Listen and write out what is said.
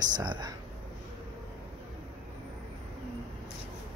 بس هذا.